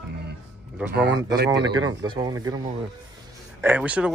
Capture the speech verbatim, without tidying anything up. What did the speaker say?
Mm. That's why I want. That's why I want to get them. That's why I want to get them over there. Hey, we should have.